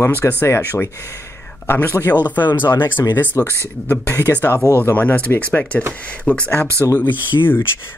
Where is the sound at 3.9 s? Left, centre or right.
Left.